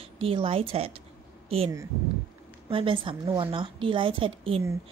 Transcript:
Delighted in มันเป็นสำนวนเนาะ delighted in.